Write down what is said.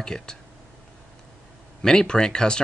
Market. Many print customers.